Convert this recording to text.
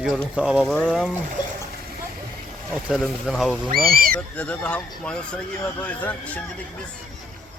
Görüntü alalım. Otelimizin havuzundan. Evet, dede daha mayosunu giymedi, o yüzden şimdilik biz.